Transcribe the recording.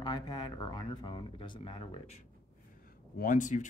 iPad or on your phone, it doesn't matter which. Once you've